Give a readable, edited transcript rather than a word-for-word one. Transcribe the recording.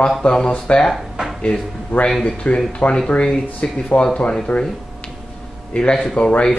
Thermostat is range between 23, 64 to 23. Electrical rating.